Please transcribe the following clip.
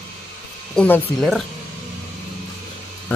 Un alfiler.